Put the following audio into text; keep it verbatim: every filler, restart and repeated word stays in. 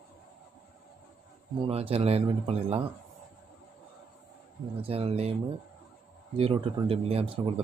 மூணாவது சேனலை எனேபிள் பண்ணிடலாம். இதில் channel name zero to twenty மில்லியாம்ஸ்னு கொடுத்து.